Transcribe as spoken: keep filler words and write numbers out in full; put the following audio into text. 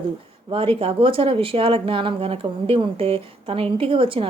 వారికి అగోచర విషయాల జ్ఞానం గనక ఉండి ఉంటే తన ఇంటికి వచ్చిన.